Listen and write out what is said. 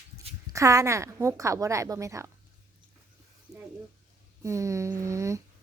ขาน่ะฮุบเขาบ่ได้บ่แม่เฒ่า ได้อยู่ อืม